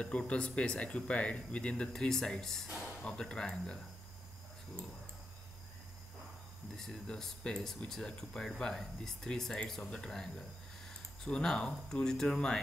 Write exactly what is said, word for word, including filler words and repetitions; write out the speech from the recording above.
The total space occupied within the three sides of the triangle. So this is the space which is occupied by these three sides of the triangle. So now to determine.